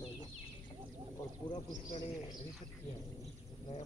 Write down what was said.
और पूरा पुष्करणी अभी तक किया है। नया।